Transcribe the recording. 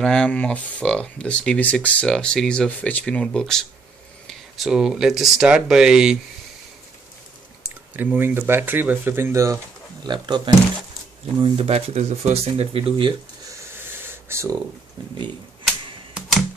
RAM of this DB6 series of HP notebooks. So let's just start by removing the battery by flipping the laptop and removing the battery. That's the first thing that we do here. So we